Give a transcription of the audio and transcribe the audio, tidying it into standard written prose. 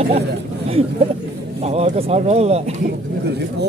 Tawa ka sa ro la.